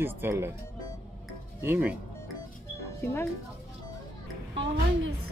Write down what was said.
800 TL. İyi mi? Bilmem. Aa, hangisi?